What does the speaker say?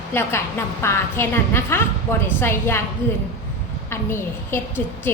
แล้วก็น้ำปลาแค่นั้นนะคะบ่ได้ใส่อย่างอื่น อันนี้เฮ็ดจืดๆ